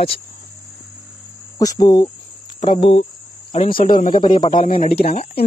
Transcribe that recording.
குஷ்பு, பிரபு அப்படின்னு சொல்லிட்டு ஒரு மிகப்பெரிய பட்டாளமே நடிக்கிறாங்க.